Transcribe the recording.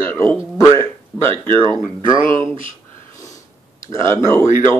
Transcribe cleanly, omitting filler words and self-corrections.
Got old Brett back there on the drums. I know he don't.